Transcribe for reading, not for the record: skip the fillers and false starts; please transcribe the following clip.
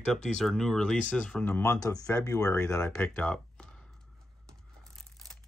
These are new releases from the month of February that I picked up.